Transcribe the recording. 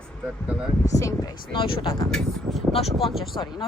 Colour. Same price, 900 টাকা, 950, sorry.